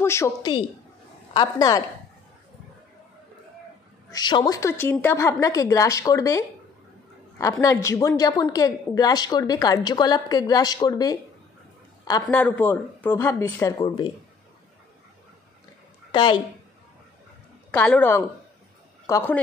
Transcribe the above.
শক্তি আপনার সমস্ত চিন্তা ভাবনাকে গ্রাস করবে, আপনার জীবনযাপনকে গ্রাস করবে, কার্যকলাপকে গ্রাস করবে, আপনার উপর প্রভাব বিস্তার করবে। তাই কালো রং কখনো।